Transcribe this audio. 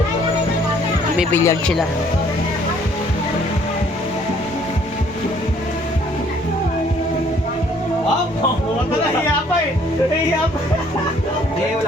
Bibilyard sila. Oh, nahiya pa eh. Nahiya pa. Hindi, wala.